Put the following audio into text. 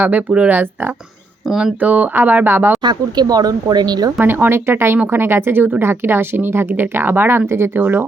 হবে পুরো রাস্তা। তো আবার বাবাও ঠাকুরকে বরণ করে নিল, মানে অনেকটা টাইম ওখানে গেছে, যেহেতু ঢাকিরা আসেনি, ঢাকিদেরকে আবার আনতে যেতে হলো।